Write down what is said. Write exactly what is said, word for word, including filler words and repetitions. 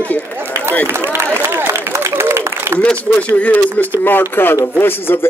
Thank you. Thank you. The next voice you'll hear is Mister Mark Carter, Voices of the